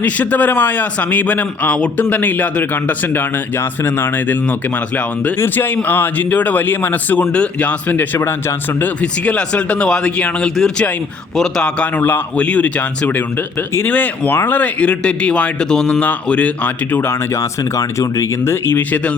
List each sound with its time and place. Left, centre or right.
0.0 s a man's voice: left
9.0 s a man's voice: centre
17.1 s speech: left
18.8 s a man's voice: left